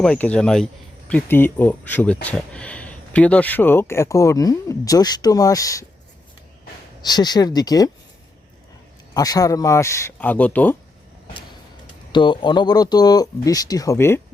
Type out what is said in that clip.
সবাইকে জানাই প্রীতি ও শুভেচ্ছা। প্রিয় দর্শক, এখন জ্যৈষ্ঠ মাস শেষের দিকে, আষাঢ় মাস আগত, তো অনবরত বৃষ্টি হবে।